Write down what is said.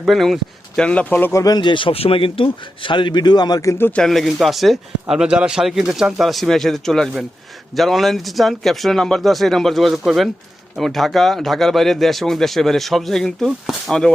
এবং চ্যানেলটা ফলো করবেন, যে সবসময় কিন্তু শাড়ির ভিডিও আমার কিন্তু চ্যানেলে কিন্তু আসে। আপনারা যারা শাড়ি কিনতে চান তারা সীমায় সাথে চলে আসবেন। যারা অনলাইন নিতে চান ক্যাপশনের নাম্বার দেওয়া আছে, এই নাম্বার যোগাযোগ করবেন। এবং ঢাকার বাইরে, দেশ এবং দেশের বাইরে সব জায়গায় কিন্তু আমাদের।